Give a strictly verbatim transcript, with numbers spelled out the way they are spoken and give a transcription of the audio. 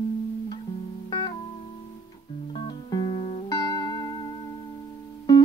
(no speech)